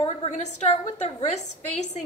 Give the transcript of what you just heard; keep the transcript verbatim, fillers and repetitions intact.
We're gonna start with the wrists facing